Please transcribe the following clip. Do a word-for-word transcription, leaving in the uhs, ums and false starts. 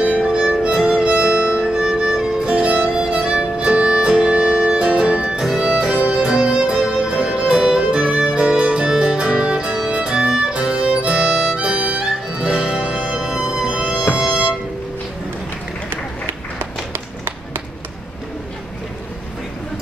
(no speech)